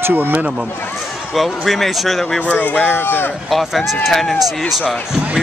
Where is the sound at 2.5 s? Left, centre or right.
Left.